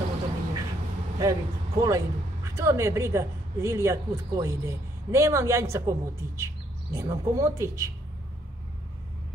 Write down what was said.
Samo da vidiš. Evi, kola idu. Što me briga, Lilija, kud ko ide? Nemam janjca kom otići. Nemam kom otići.